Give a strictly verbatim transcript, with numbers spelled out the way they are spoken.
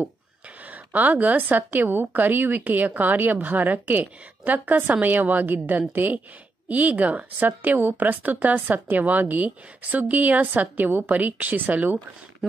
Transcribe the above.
ಆಗ ಸತ್ಯವು ಕರೆಯುವಿಕೆಯ ಕಾರ್ಯಭಾರಕ್ಕೆ ತಕ್ಕ ಸಮಯವಾಗಿದ್ದಂತೆ ಈಗ ಸತ್ಯವು ಪ್ರಸ್ತುತ ಸತ್ಯವಾಗಿ ಸುಗ್ಗಿಯ ಸತ್ಯವು ಪರೀಕ್ಷಿಸಲು.